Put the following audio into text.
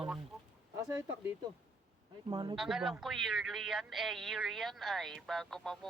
Asa itak dito? Ay, Ang Malay ko ba? alam ko yearly yan, eh, year yan ay, bago.